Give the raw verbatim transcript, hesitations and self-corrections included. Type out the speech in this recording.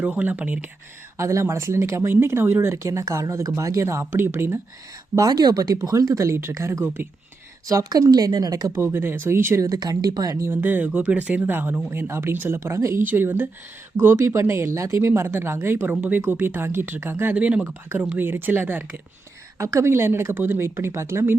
துரோகம்லாம் பண்ணியிருக்கேன், அதெல்லாம் மனசில் நினைக்காம இன்றைக்கி நான் உயிரோடு இருக்கேன்னா காரணம் அதுக்கு பாக்யா தான் அப்படி இப்படின்னு பாக்யாவை பற்றி புகழ்ந்து தள்ளிட்டு இருக்காரு கோபி. ஸோ அப்கமிங்கில் என்ன நடக்க போகுது? ஸோ ஈஸ்வரி வந்து கண்டிப்பாக நீ வந்து கோபியோட சேர்ந்துதாகணும் என் அப்படின்னு சொல்ல போகிறாங்க. ஈஸ்வரி வந்து கோபி பண்ண எல்லாத்தையுமே மறந்துடுறாங்க. இப்போ ரொம்பவே கோபியை தாங்கிட்டு இருக்காங்க. அதுவே நமக்கு பார்க்க ரொம்பவே எரிச்சலாக தான் இருக்குது. அப்கமிங்கில் என்ன நடக்க போகுதுன்னு வெயிட் பண்ணி பார்க்கலாம்.